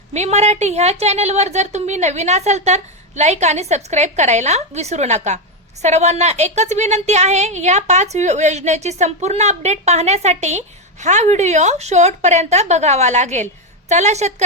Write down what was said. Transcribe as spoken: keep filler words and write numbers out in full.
मी मराठी ह्या चॅनलवर जर तुम्ही नवीन असाल तर लाईक आणि सबस्क्राईब करायला विसरू नका. सर्वांना एकच विनंती आहे, या पाच योजनेची संपूर्ण अपडेट पाहण्यासाठी हा व्हिडिओ शेवटपर्यंत बघावा लागेल. चला शेतकरी.